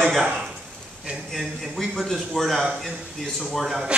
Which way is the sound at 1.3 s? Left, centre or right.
Centre.